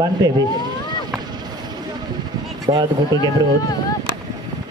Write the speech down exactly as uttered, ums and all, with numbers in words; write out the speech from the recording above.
बांधते हुए बाद गुटू के विरुद्ध।